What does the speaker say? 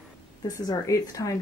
This is our 8th time.